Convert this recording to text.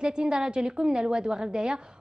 30 درجة لكل من الواد وغرداية.